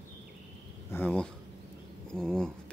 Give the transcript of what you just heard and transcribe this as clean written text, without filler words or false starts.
Ага, вон. Вон.